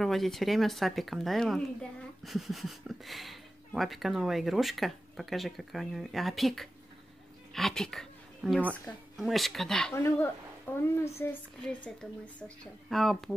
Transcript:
Проводить время с Апиком, да, Илон? Да. У Апика новая игрушка. Покажи, какая у него. Апик! Апик! У него мышка. Мышка, да. Он уже скрыз эту мышку все. А,